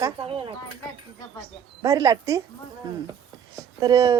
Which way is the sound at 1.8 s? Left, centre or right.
Centre.